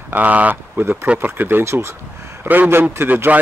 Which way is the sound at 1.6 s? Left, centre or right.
Right.